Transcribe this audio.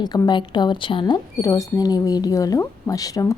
Welcome back to our channel. ఈరోజు నేను ఈ వీడియోలో మష్రూమ్